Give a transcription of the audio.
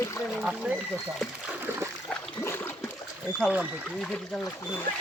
এই ছাড়লাম তো, তুই পেটি টান লাগতেছে।